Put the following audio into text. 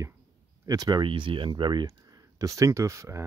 It's very easy and very distinctive.